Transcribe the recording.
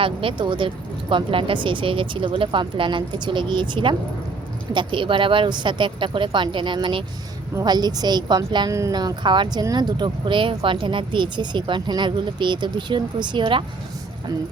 লাগবে। তো ওদের কমপ্ল্যানটা শেষ হয়ে গেছিলো বলে কমপ্ল্যান আনতে চলে গিয়েছিলাম। দেখো এবার আবার ওর সাথে একটা করে কন্টেনার, মানে হরলিক্স এই কমপ্ল্যান খাওয়ার জন্য দুটো করে কন্টেনার দিয়েছে। সেই কন্টেনারগুলো পেয়ে তো ভীষণ খুশি ওরা।